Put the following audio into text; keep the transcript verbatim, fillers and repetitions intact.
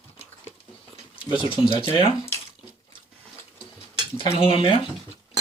Bist du schon satt, ja, ja? Kein Hunger mehr?